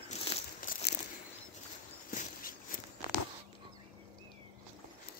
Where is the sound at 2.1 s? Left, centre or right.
Left.